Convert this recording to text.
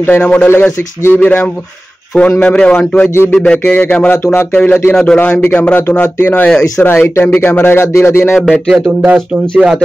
එන මොඩල් එක 6 GB RAM, phone memory 112 GB, back එකේ කැමරා තුනක් ඇවිල්ලා තියෙනවා. 12 MB camera තුනක් තියෙනවා. ඉස්සරහා 8 MB camera එකක් දීලා තියෙනවා. බැටරිය 3340.